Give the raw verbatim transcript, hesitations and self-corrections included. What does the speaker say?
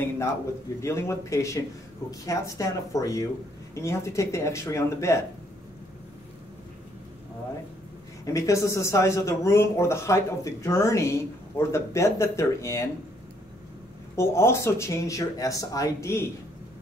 Not with, you're dealing with a patient who can't stand up for you, and you have to take the x-ray on the bed. All right? And because of the size of the room or the height of the gurney or the bed that they're in, will also change your S I D.